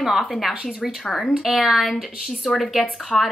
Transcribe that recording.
Off and now she's returned, and she sort of gets caught